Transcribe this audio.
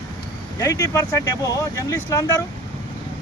80% above జర్నలిస్టులు అందరూ.